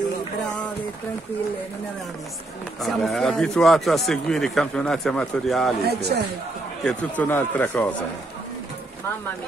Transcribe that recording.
Brave, tranquille, non ne aveva viste. Vabbè, abituato a seguire i campionati amatoriali, certo. Che è tutta un'altra cosa. Mamma mia.